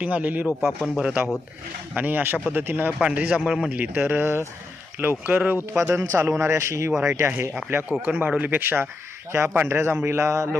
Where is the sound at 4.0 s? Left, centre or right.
Right.